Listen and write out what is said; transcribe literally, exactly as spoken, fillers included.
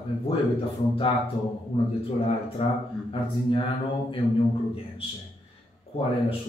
Voi avete affrontato una dietro l'altra Mm. Arzignano e Union Clodiense. Qual è la sua